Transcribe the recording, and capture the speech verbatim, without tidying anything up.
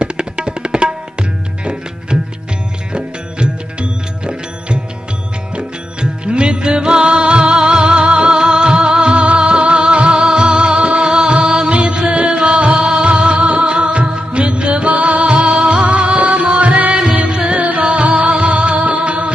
मितवा मितवा मितवा मोरे मितवा।